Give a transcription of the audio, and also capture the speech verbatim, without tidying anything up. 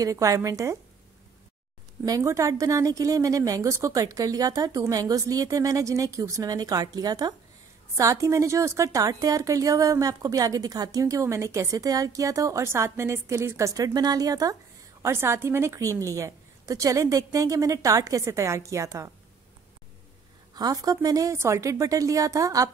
Requirement है। Mango tart बनाने के लिए मैंने मैंगोज़ को कट कर लिया था। टू मैंगोज़ लिए थे मैंने, जिन्हें क्यूब्स में मैंने काट लिया था। साथ ही मैंने जो उसका टार्ट तैयार कर लिया हुआ है, मैं आपको भी आगे दिखाती हूँ कि वो मैंने कैसे तैयार किया था। और साथ मैंने इसके लिए कस्टर्ड बना लिया था और साथ ही मैंने क्रीम लिया है। तो चलें देखते हैं कि मैंने टार्ट कैसे तैयार किया था। हाफ कप मैंने सॉल्टेड बटर लिया था। आप।